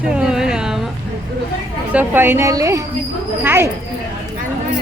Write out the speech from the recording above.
Rama. So finally, hi.